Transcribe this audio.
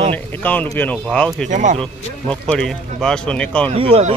51 રૂપિયાનો ભાવ છે મિત્રો. મગફળી 1251 રૂપિયાનો.